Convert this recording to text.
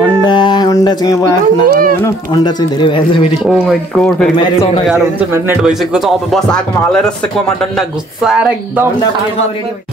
अन्डा चाहिँ अब नहालौँ होइन, अन्डा चाहिँ धेरै भइहाल्छ फेरि। ओ my God, फेरि बचाउन गाह्रो हुन्छ। म्यारिनेट भइसकेको छ। अब बस आगोमा हालेर सेकुवामा डन्डा घुसाएर एकदम।